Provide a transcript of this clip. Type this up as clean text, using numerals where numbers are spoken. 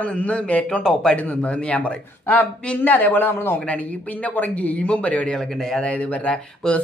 ഇന്ന് ഏറ്റവും ടോപ്പായിട്ട് നിന്നതെന്ന് ഞാൻ പറയും. പിന്നെ അതേപോലെ നമ്മൾ നോക്കണമെങ്കിൽ പിന്നെ കുറേ ഗെയിമും പരിപാടികളൊക്കെ ഉണ്ടായി. അതായത് ഇവരുടെ